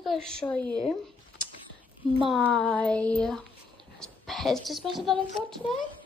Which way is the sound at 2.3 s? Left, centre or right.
Centre.